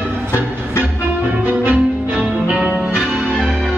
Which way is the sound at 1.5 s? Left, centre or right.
Right.